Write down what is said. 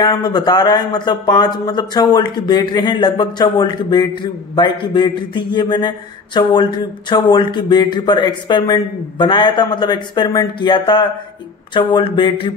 में बता रहा है, मतलब 5 मतलब 6 वोल्ट की बैटरी है, लगभग 6 वोल्ट की बैटरी बाइक की बैटरी थी। ये मैंने 6 वोल्ट की बैटरी पर एक्सपेरिमेंट बनाया था, मतलब एक्सपेरिमेंट किया था 6 वोल्ट बैटरी।